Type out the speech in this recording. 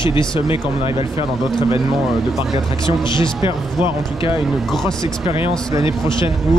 Des sommets comme on arrive à le faire dans d'autres événements de parcs d'attractions. J'espère voir en tout cas une grosse expérience l'année prochaine où